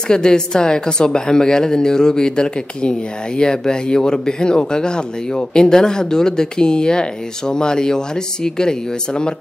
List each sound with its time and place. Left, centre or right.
0.1 s speech: centre